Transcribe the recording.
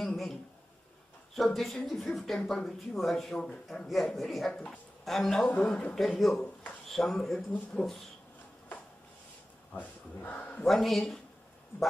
Meal. So this is the fifth temple which you have showed, and we are very happy. I am now going to tell you some written proofs. One is by